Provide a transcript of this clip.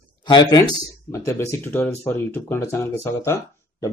Hi friends, ಮತ್ತೆ basic tutorials for YouTube Kannada ಚಾನಲ್ಗೆ ಸ್ವಾಗತ.